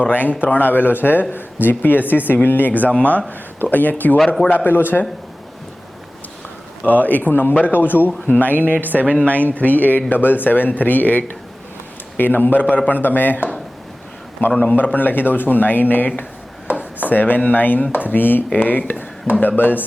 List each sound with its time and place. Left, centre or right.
0.0 s speech: left
6.8 s speech: left
14.5 s speech: left